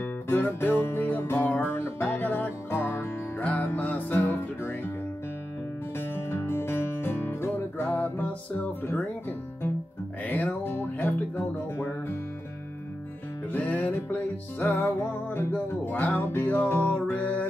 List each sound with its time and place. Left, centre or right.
0.0 s music: left
5.9 s music: left
10.2 s music: left
13.5 s music: left